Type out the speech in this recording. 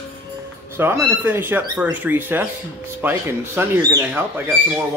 So I'm going to finish up first recess. Spike and Sunny are going to help. I got some more